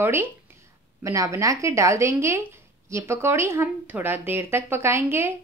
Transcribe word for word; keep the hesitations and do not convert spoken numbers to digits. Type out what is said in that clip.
पकौड़ी बना बना के डाल देंगे। ये पकौड़ी हम थोड़ा देर तक पकाएंगे।